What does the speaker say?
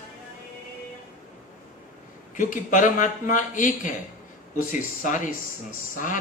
क्योंकि परमात्मा एक है, उसे सारे संसार।